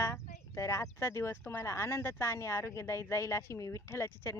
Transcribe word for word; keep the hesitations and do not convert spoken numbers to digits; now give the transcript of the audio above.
तर आजचा दिवस तुम्हाला आनंदाचा आणि आरोग्यदायी जाईल अशी मी विठ्ठलाच्या चरणी.